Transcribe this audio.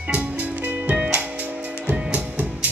(no speech)